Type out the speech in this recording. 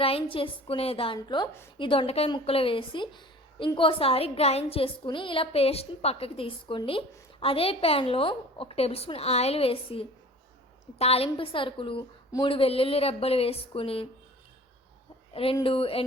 Grind చేసుకునే దాంట్లో ఈ దొండకాయ ముక్కలు వేసి ఇంకోసారి గ్రైండ్ చేసుకుని ఇలా పేస్ట్ని పక్కకు తీసుకోండి. అదే ప్యాన్లో 1 table spoon oil వేసి తాలింపు సరుకులు 3 వెల్లుల్లి రెబ్బలు వేసుకుని 2.